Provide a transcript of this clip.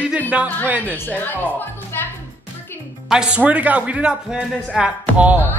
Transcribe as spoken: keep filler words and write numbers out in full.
We did not plan this at all. I just want to go back and freaking. I swear to God, we did not plan this at all.